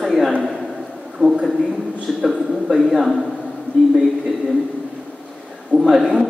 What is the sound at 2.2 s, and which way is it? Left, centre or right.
Speech, centre.